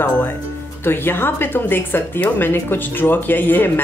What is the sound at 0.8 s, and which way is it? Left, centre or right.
A woman's voice, left.